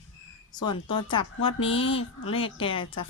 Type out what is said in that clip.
ส่วนตัวจับงวดนี้เลขแกจะ